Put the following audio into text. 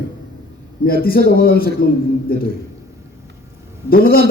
मी अतिशय जबाबदार स्टेटमेंट देतोय. 2000.